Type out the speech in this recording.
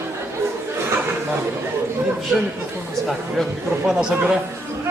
Вже мікрофон. Так, я мікрофона забираю.